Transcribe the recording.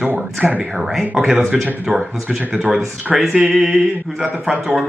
Door. It's gotta be her, right? Okay, let's go check the door. Let's go check the door. This is crazy. Who's at the front door?